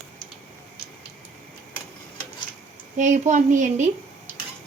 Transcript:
వేగిపోతున్నాయండి.